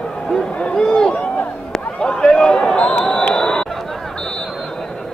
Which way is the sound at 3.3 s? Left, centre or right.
Centre.